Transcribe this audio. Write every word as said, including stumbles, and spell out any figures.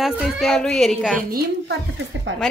Asta este a lui Erica. Denim, parte peste parte.